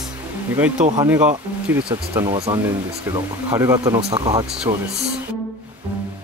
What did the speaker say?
意外と羽が切れちゃってたのは残念ですけど、春型のサカハチチョウです。